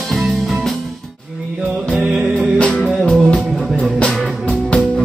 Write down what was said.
君の笑顔浮かべ。